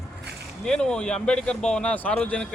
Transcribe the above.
నేను ಈ ಅಂಬೇಡ್ಕರ್ ಭವನ ಸಾರ್ವಜನಿಕ.